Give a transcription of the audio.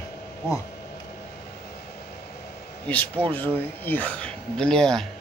О! Использую их для